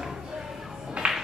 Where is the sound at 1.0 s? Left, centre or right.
Right.